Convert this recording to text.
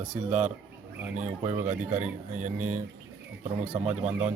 तहसीलदार आणि उपविभाग अधिकारी यांनी प्रमुख समाज बांधवांची.